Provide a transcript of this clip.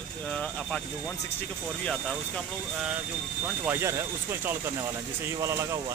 Apache जो 160 के 4V आता है उसका हम लोग जो फ्रंट वाइजर है उसको इंस्टॉल करने वाले हैं, जैसे ये वाला लगा हुआ।